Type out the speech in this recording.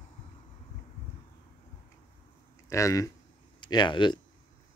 And yeah,